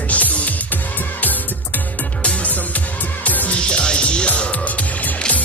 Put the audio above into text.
Should bring some technique idea.